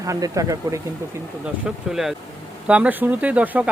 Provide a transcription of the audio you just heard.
100 টাকা করে কিন্তু দর্শক চলে আসবে। তো আমরা শুরুতেই দর্শক।